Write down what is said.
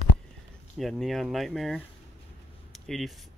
Yeah, Neon Nightmare, 80.